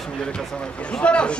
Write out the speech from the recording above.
Yere katan arkadaşlar.